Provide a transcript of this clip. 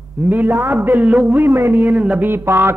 میلاد دے لغوی معنی ہن نبی پاک۔